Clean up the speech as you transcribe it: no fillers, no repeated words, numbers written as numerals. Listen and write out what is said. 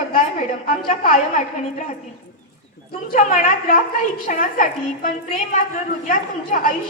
Jagdale madam आमच्या कायम आठवणीत राहतील. तुमच्या मनात राग काही क्षणांसाठी, पण प्रेम मात्र हृदयात तुमच्या आयुष्य.